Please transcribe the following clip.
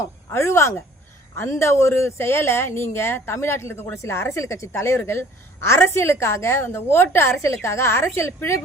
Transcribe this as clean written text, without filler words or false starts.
அழுவாங்க. அந்த ஒரு செயலை நீங்கள் தமிழ்நாட்டில் இருக்கக்கூடிய சில அரசியல் கட்சி தலைவர்கள் அரசியலுக்காக, அந்த ஓட்டு அரசியலுக்காக, அரசியல் பிழைப்பு.